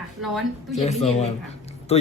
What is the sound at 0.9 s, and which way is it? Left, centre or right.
A man's voice, left.